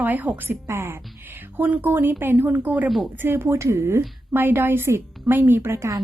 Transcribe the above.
2568 หุ้นกู้นี้เป็นหุ้นกู้ระบุชื่อผู้ถือ ไม่ด้อยสิทธิ์ ไม่มีประกัน